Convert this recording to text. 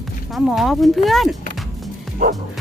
ปลาหมอเพื่อนๆ